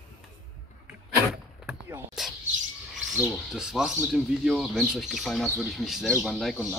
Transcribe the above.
So, das war's mit dem Video. Wenn es euch gefallen hat, würde ich mich sehr über ein Like und ein